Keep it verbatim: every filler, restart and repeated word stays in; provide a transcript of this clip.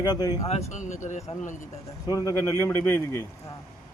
તો એ? હા, સુરેન્દ્રનગર એક હનુમાનજી દાદા. સુરેન્દ્રનગર ને લીંબડી બે જગ્યાએ. હા.